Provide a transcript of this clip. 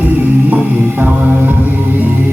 เจ้าเอ๋ย